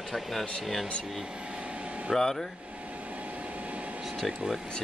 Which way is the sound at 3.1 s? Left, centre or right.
Right.